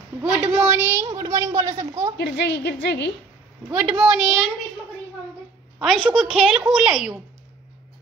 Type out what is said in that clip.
Good morning, good morning बोलो सबको। गिर जाएगी, गिर जाएगी। Good morning. Anshu, कोई खेल खूल है यू?